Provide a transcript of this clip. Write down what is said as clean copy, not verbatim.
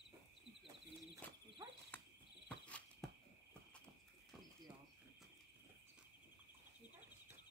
Good girl, Phoebe. Say perch. Good girl. Say perch.